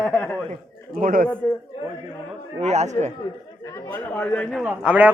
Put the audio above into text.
মনোজ ওই আসবে। আমরা।